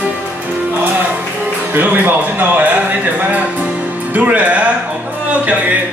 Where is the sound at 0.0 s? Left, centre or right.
Right.